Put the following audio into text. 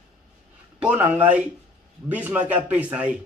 Mpo na ngai, Bismarck apesa ye.